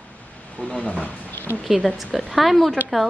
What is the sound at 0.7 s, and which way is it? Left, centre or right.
Speech, left.